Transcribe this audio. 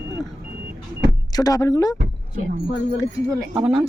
ছোট আপেলগুলো বলে কি বলে? আমার নাম।